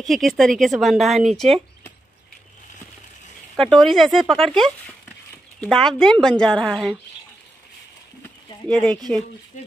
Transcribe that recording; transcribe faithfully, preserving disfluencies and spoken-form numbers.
देखिए किस तरीके से बन रहा है। नीचे कटोरी से ऐसे पकड़ के दाब दें, बन जा रहा है। ये देखिए।